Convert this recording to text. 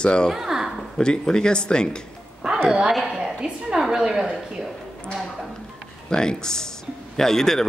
So, what do you guys think? I like it. These turned out really, really cute. I like them. Thanks. Yeah, you did a